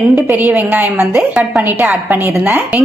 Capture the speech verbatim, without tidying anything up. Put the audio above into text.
ரெண்டு பெரிய வெங்காயம் வந்து கட் பண்ணிட்டு ஆட் பண்ணியிருந்தேன்.